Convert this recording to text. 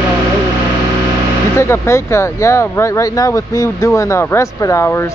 You take a pay cut, yeah. Right now with me doing respite hours.